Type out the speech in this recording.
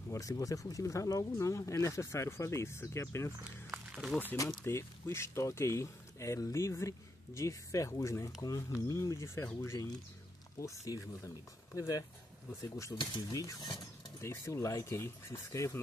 Agora, se você for utilizar logo, não é necessário fazer isso. Isso aqui é apenas para você manter o estoque aí livre de ferrugem, né? Com o mínimo de ferrugem aí possível, meus amigos. Pois é, se você gostou desse vídeo, deixe seu like aí, se inscreva no